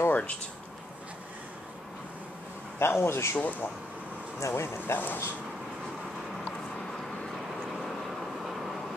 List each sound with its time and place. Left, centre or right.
0.1 s a sound: left
2.8 s speech: left
3.3 s speech: left
4.4 s speech: left
4.9 s speech: left
8.5 s vehicle: centre